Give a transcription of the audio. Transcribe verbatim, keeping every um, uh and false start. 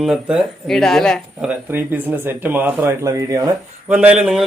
ഇന്നത്തെ ഇടാ അല്ലേ? അതെ, ത്രീ പീസിന്റെ സെറ്റ് മാത്രമായിട്ടുള്ള വീഡിയോ ആണ്. അപ്പൊ എന്തായാലും നിങ്ങൾ.